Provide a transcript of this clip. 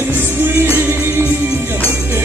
Swing.